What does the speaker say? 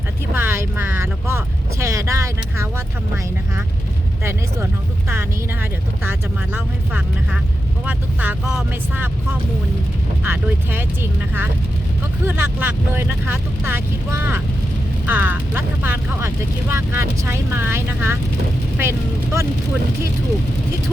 อธิบายมาแล้วก็แชร์ได้นะคะว่าทำไมนะคะ แต่ในส่วนของตุ๊กตานี้นะคะ เดี๋ยวตุ๊กตาจะมาเล่าให้ฟังนะคะ เพราะว่าตุ๊กตาก็ไม่ทราบข้อมูลโดยแท้จริงนะคะ ก็คือหลักๆเลยนะคะ ตุ๊กตาคิดว่า รัฐบาลเขาอาจจะคิดว่าการใช้ไม้นะคะ เป็นต้นทุนที่ถูก